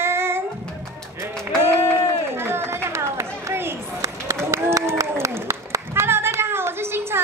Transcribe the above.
Hello，大家好，我是 Chris。Hello，大家好，我是星辰。